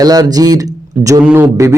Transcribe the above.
অ্যালার্জির জন্য।